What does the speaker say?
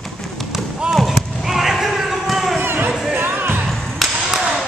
Oh, that could have been a run.